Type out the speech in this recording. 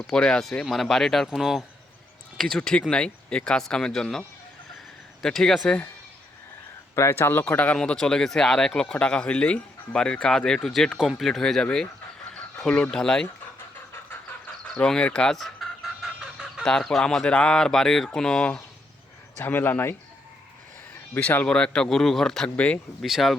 পড়ে আছে, মানে বাড়িটার কোনো কিছু ঠিক নাই এই কাজ কামের জন্য। তো ঠিক আছে, প্রায় 4 লক্ষ টাকার মতো চলে গেছে, আর 1 লক্ষ টাকা হইলেই বাড়ির কাজ A to Z complete হয়ে যাবে। ফ্লোর ঢালাই, রঙের কাজ, তারপর আমাদের আর বাড়ির কোনো ঝামেলা নাই। বিশাল বড় একটা গরুর ঘর থাকবে, বিশাল।